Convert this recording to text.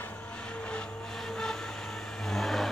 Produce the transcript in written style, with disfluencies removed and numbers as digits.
(no speech)